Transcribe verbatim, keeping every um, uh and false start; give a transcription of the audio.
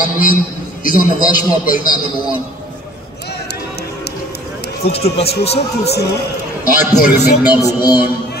Win. He's on the Rushmore, but he's not number one. Faut que je te passe le socle aussi, non? I put him at number one.